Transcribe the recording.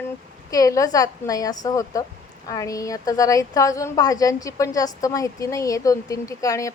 केलं जात नाही असं होतं. आणि आता जरा इथं अजून भाज्यांची पण जास्त माहिती नाही आहे. 2-3 ठिकाणी.